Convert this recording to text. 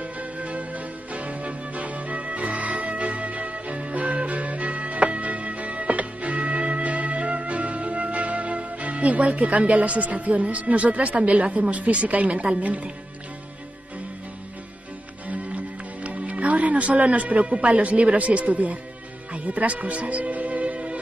Igual que cambian las estaciones, nosotras también lo hacemos física y mentalmente. Ahora no solo nos preocupan los libros y estudiar, hay otras cosas.